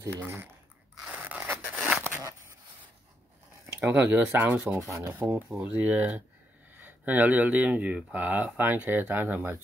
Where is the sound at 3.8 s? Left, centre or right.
Centre.